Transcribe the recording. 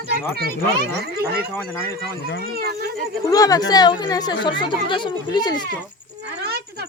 খুলু হবে সে ওখানে সে সরস্বতী পূজার সময় খুলেছিলিস তো।